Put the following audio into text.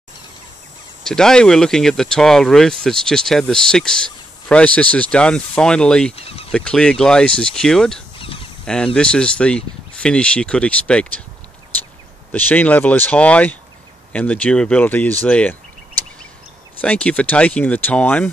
Today we're looking at the tiled roof that's just had the 6 processes done. Finally the ClearGlaze is cured, and this is the finish you could expect. The sheen level is high and the durability is there. Thank you for taking the time.